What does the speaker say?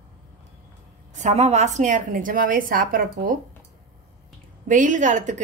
செம வாசனையாக இருக்குது நிஜமாகவே சாப்பிட்றப்போ. வெயில் காலத்துக்கு.